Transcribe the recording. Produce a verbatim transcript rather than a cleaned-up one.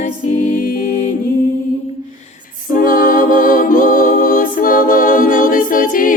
Сіні. Слава Богу, слава на висоті.